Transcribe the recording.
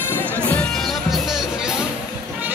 Se acerca la presencia.